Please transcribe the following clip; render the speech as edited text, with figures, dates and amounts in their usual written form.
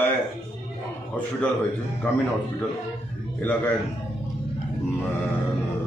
Hospital হয়েছে, গ্রামীণ hospital এলাকায়।